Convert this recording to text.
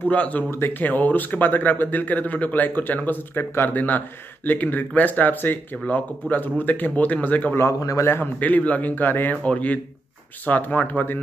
पूरा ज़रूर देखें और उसके बाद अगर आपका दिल करे तो वीडियो को लाइक और चैनल को सब्सक्राइब कर देना। लेकिन रिक्वेस्ट आपसे कि व्लॉग को पूरा ज़रूर देखें, बहुत ही मज़े का व्लॉग होने वाला है। हम डेली व्लॉगिंग कर रहे हैं और ये 7वां 8वां दिन।